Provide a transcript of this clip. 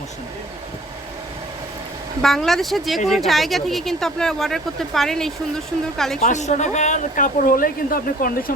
বাংলাদেশের যে কোনো জায়গা থেকে কিন্তু আপনারা অর্ডার করতে পারেন এই সুন্দর সুন্দর কালেকশন। 500 টাকার কাপড় হলেই কিন্তু আপনি কন্ডিশন।